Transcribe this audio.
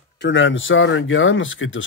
Turn on the soldering gun. Let's get this